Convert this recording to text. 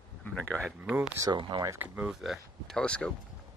I'm going to go ahead and move so my wife could move the telescope.